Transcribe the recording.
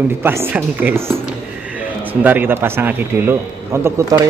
Dipasang guys. Sebentar kita pasang lagi dulu. Untuk tutorial.